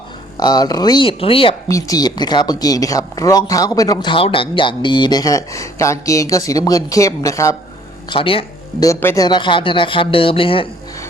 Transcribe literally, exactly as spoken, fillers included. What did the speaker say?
เอ่อรีดเรียบมีจีบนะครับกางเกงนะครับ รองเท้าก็เป็นรองเท้าหนังอย่างดีนะฮะกางเกงก็สีน้ำเงินเข้มนะครับ คราวเนี้ยเดินไปธนาคารธนาคารเดิมเลยฮะ